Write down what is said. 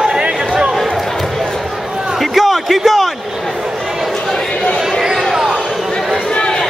Keep going, keep going.